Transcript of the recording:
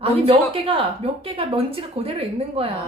아니 몇 개가 먼지가 그대로 있는 거야.